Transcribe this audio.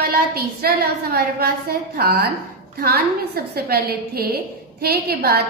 वाला तीसरा लफ्ज हमारे पास है थान। थान में सबसे पहले थे, थे के बाद।